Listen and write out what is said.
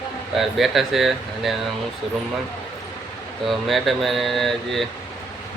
બહાર બેઠા છે અને હું છું રૂમમાં. તો મેડમ એને હજી.